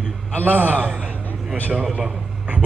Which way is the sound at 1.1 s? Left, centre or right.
Left.